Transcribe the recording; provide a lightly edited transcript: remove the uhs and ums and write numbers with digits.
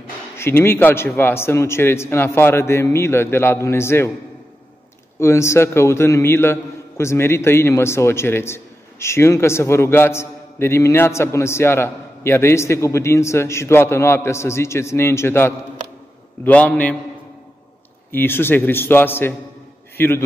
Și nimic altceva să nu cereți în afară de milă de la Dumnezeu. Însă, căutând milă, cu smerită inimă să o cereți și încă să vă rugați de dimineața până seara, iar de este cu putință și toată noaptea să ziceți neîncetat: Doamne, Iisuse Hristoase, Fiul